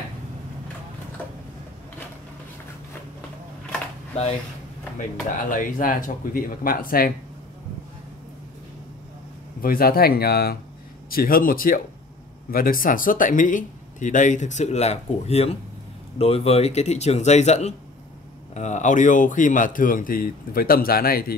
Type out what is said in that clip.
Đây, mình đã lấy ra cho quý vị và các bạn xem. Với giá thành chỉ hơn 1 triệu và được sản xuất tại Mỹ thì đây thực sự là của hiếm đối với cái thị trường dây dẫn audio, khi mà thường thì với tầm giá này thì.